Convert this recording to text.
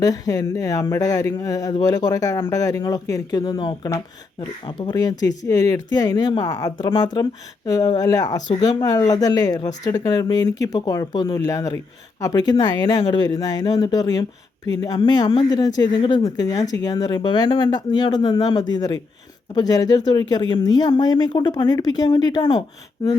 എന്നെ അമ്മയുടെ കാര്യങ്ങൾ, അതുപോലെ കുറേ അമ്മയുടെ കാര്യങ്ങളൊക്കെ എനിക്കൊന്ന് നോക്കണം. അപ്പോൾ പറയാം, ചേച്ചി എടുത്തി അതിന് അത്രമാത്രം അല്ല അസുഖം ഉള്ളതല്ലേ, റെസ്റ്റ് എടുക്കണ, എനിക്കിപ്പോൾ കുഴപ്പമൊന്നുമില്ല എന്നറിയും. അപ്പോഴേക്കും നയന അങ്ങോട്ട് വരും. നയന വന്നിട്ട് പറയും, പിന്നെ അമ്മേ അമ്മ എന്തിനാ ചെയ്ത്, ഇങ്ങോട്ട് നിൽക്കുക ഞാൻ ചെയ്യാമെന്ന് പറയുമ്പോൾ വേണ്ട വേണ്ട നീ അവിടെ നിന്നാൽ മതി എന്നറിയും. അപ്പോൾ ജലജ അറിയും, നീ അമ്മായിയമ്മയെ കൊണ്ട് പണിയെടുപ്പിക്കാൻ വേണ്ടിയിട്ടാണോ?